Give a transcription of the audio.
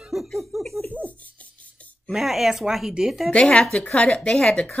May I ask why he did that? They have to cut it. They had to cut.